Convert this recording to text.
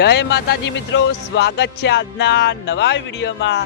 જય માતાજી મિત્રો, સ્વાગત છે આજના નવા વિડીયોમાં.